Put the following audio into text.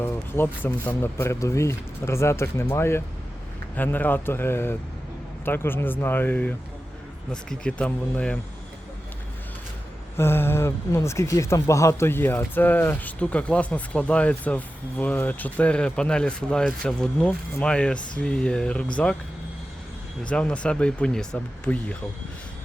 Хлопцям там на передовій розеток немає. Генератори також не знаю, наскільки там вони. Ну, наскільки їх там багато є. А ця штука класно складається в чотири панелі, складається в одну, має свій рюкзак. Взяв на себе і поніс, або поїхав.